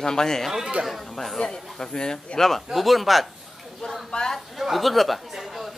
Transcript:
Sampahnya ya? Sampahnya. Oh, sampahnya. Berapa? Bubur 4. Bubur 4. Bubur berapa?